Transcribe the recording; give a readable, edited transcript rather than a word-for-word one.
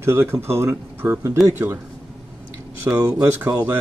to the component perpendicular. So let's call that